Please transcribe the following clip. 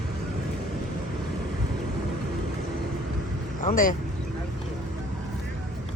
¿A dónde?